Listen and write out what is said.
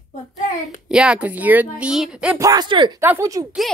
But then... Yeah, because you're the imposter! That's what you get!